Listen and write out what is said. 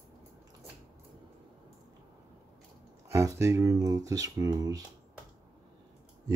After you remove the screws,